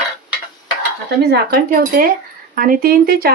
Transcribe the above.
आता मी झाकण ठेवते आणि 3 ते 4.